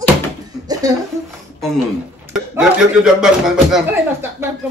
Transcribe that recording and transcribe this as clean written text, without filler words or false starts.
Yo, bad man, bad man.